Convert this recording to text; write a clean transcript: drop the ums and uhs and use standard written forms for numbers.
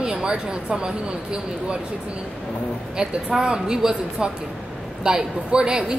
Me in March and talking about he want to kill me and do all this shit to me. At the time, we wasn't talking. Like, before that, we